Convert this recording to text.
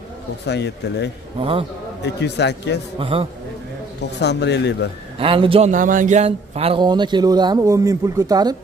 97lik 208 91 51. Andijon, Namangan, Farg'ona kelaveradimi 10 ming pul ko'tarib?